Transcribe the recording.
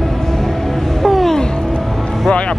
Bro, I got